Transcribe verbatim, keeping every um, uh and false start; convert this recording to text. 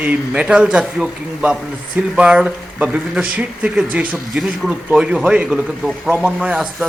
এই মেটাল জাতীয় কিংবা আপনার সিলভার বা বিভিন্ন শিট থেকে যেসব জিনিসগুলো তৈরি হয়, এগুলো কিন্তু ক্রমান্বয়ে আস্তে।